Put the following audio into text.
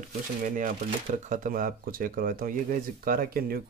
Question मैंने यहाँ पर लिख रखा था, मैं आपको चेक करवाता हूँ। ये गाइस कारा के न्यू।